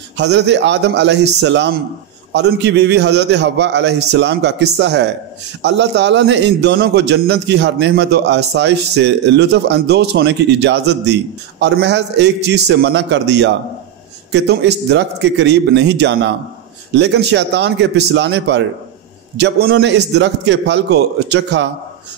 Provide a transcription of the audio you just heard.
हज़रत आदम अलैहिस्सलाम और उनकी बीवी हज़रत हव्वा अलैहिस्सलाम का किस्सा है। अल्लाह ताला ने इन दोनों को जन्नत की हर नेमत और आसाइश से लुत्फ़ अंदोज़ होने की इजाज़त दी और महज़ एक चीज़ से मना कर दिया कि तुम इस दरख्त के करीब नहीं जाना। लेकिन शैतान के फिसलाने पर जब उन्होंने इस दरख्त के फल को चखा।